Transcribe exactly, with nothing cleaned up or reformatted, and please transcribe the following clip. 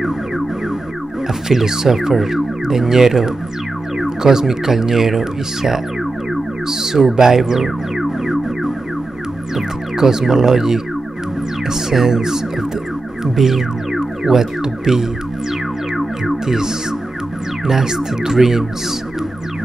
A philosopher, the Ñero, cosmical Ñero, is a survivor of the cosmologic essence of the being, what to be in these nasty dreams.